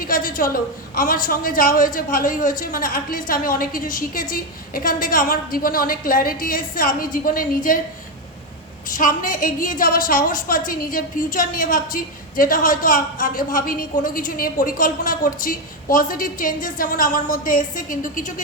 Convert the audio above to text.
ঠিক আছে চলো, আমার সঙ্গে যা হয়েছে ভালোই হয়েছে, মানে অ্যাটলিস্ট আমি অনেক কিছু শিখেছি এখান থেকে, আমার জীবনে অনেক ক্ল্যারিটি এসছে, আমি জীবনে নিজের সামনে এগিয়ে যাওয়ার সাহস পাচ্ছি, নিজের ফিউচার নিয়ে ভাবছি যেটা হয়তো আগে ভাবিনি, কোনো কিছু নিয়ে পরিকল্পনা করছি, পজিটিভ চেঞ্জেস যেমন আমার মধ্যে এসছে, কিন্তু কিছু।